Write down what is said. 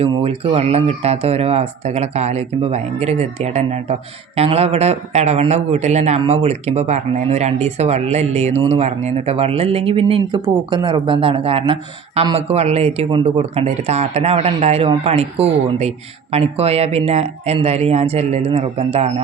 ഓൽക്ക് വെള്ളം കിട്ടാത്ത ഓരോ അവസ്ഥകളൊക്കെ ആലോചിക്കുമ്പോൾ ഭയങ്കര ഗതികേട് തന്നെ കേട്ടോ. ഞങ്ങളവിടെ എടവണ്ണ വീട്ടിൽ തന്നെ അമ്മ വിളിക്കുമ്പോൾ പറഞ്ഞേന്നു 2 ദിവസം വെള്ളം ഇല്ലേന്നു എന്ന് പറഞ്ഞേന്നു കേട്ടോ. വെള്ളം ഇല്ലെങ്കിൽ പിന്നെ എനിക്ക് പോക്ക് നിർബന്ധമാണ്. കാരണം അമ്മക്ക് വെള്ളം ഏറ്റി കൊണ്ട് കൊടുക്കേണ്ടി വരും. താട്ടൻ അവിടെ ഉണ്ടായാലും ഓൻ പണിക്ക് പോകുന്നുണ്ടേ. പണിക്ക് പോയാൽ പിന്നെ എന്തായാലും ഞാൻ ചെല്ലൽ നിർബന്ധമാണ്.